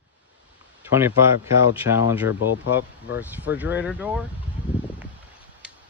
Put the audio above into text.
25 cal Challenger bullpup versus refrigerator door.